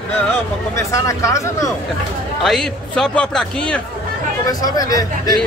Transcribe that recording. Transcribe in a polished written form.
Não, pra começar na casa não. Aí, só pôr a plaquinha. Começar a vender.